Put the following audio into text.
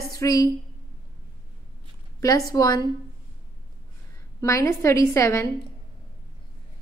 3 plus 1 minus 37.